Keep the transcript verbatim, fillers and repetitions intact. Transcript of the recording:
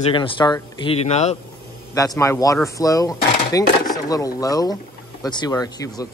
They're gonna start heating up. That's my water flow. I think that's a little low. Let's see what our cubes look